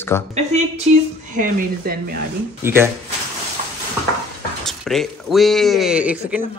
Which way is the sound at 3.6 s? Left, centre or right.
Centre.